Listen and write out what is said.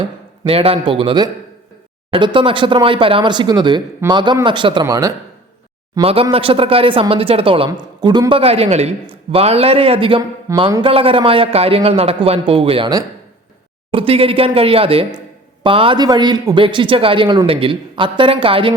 നേടാൻ പോകുന്നത്. അടുത്ത നക്ഷത്രമായി പരാമർശിക്കുന്നത് മകം നക്ഷത്രമാണ്. മകം നക്ഷത്രക്കാരെ സംബന്ധിച്ചിടത്തോളം കുടുംബകാര്യങ്ങളിൽ വളരെയധികം മംഗളകരമായ കാര്യങ്ങൾ നടക്കുവാൻ പോവുകയാണ്. പൂർത്തീകരിക്കാൻ കഴിയാതെ പാതി വഴിയിൽ ഉപേക്ഷിച്ച കാര്യങ്ങളുണ്ടെങ്കിൽ അത്തരം കാര്യങ്ങൾ.